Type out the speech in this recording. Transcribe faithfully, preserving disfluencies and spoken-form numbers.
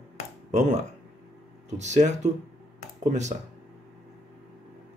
Vamos lá. Tudo certo? Começar.